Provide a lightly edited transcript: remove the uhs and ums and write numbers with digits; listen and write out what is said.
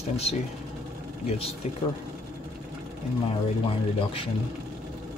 Consistency gets thicker in my red wine reduction.